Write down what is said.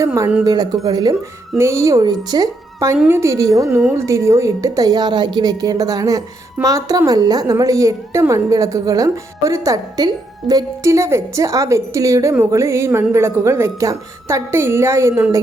മൺവിളക്കുകളിലും നെയ്യൊഴിച്ച് പഞ്ഞുതിരിയോ നൂൽതിരിയോ ഇട്ട് തയ്യാറാക്കി വെക്കേണ്ടതാണ്. മാത്രമല്ല, നമ്മൾ ഈ 8 മൺവിളക്കുകളും ഒരു തട്ടിൽ വെറ്റില വെച്ച് ആ വെറ്റിലയുടെ മുകളിൽ ഈ മൺവിളക്കുകൾ വെക്കാം. തട്ട് ഇല്ല എന്നുണ്ടെങ്കിൽ